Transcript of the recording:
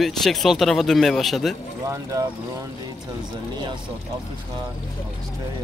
Çiçek sol tarafa dönmeye başladı. Rwanda, Burundi, Tanzania, South Africa, Australia.